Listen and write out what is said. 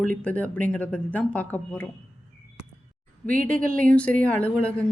ஒழிப்பது அப்படிங்கிறத பற்றி தான் பார்க்க போகிறோம். வீடுகள்லையும் சரி, அலுவலகங்கள்.